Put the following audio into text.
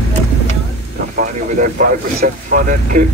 Now finally with that 5% front end kick.